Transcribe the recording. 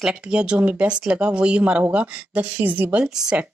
Select किया, जो हमें बेस्ट लगा वही हमारा होगा the feasible set.